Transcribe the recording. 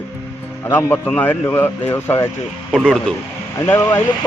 അത് 51,000 രൂപ ദൈവം സഹായിച്ച് കൊണ്ടുകൊടുത്തു. അതിൽ.